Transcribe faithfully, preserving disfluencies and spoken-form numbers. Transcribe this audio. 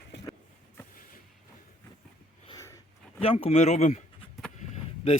Ямку ми робимо десь.